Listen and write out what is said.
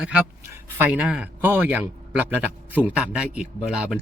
นะครับ ไฟหน้าก็ยังปรับระดับสูงต่ำได้อีกเวลามัน